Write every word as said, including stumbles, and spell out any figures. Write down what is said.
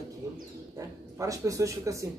Aquilo, né? Para as pessoas ficam assim,